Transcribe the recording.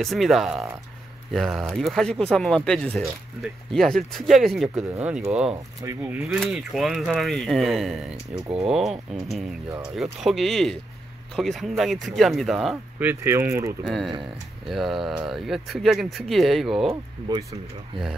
습니다. 야, 이거 카시쿠스 한 번만 빼주세요. 네. 이게 사실 특이하게 생겼거든, 이거. 이거 은근히 좋아하는 사람이 예, 요거. 야, 이거 턱이 상당히 특이합니다. 왜 대형으로 들어왔나요? 예, 야, 이거 특이하긴 특이해, 이거. 멋있습니다. 예.